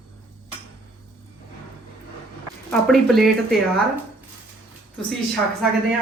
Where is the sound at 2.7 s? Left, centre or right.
Centre.